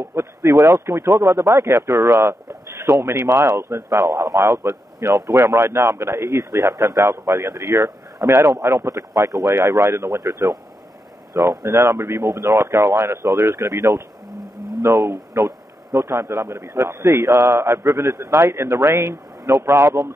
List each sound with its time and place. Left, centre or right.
0.1 s speech: right
11.6 s speech: right